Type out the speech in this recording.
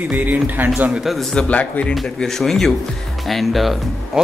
Variant hands-on with us. This is a black variant that we are showing you, and all